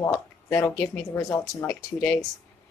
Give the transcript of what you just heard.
That'll give me the results in like 2 days.